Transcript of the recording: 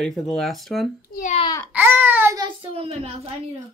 Ready for the last one? Yeah. Oh, that's still in my mouth. I need to.